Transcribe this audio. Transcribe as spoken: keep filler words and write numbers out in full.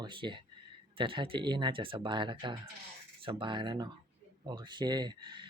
อเค แต่ถ้าจะอี้น่าจะสบายแล้วก็ สบายแล้วเนาะโอเค